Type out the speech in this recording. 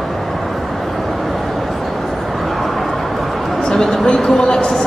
So in the recall exercise.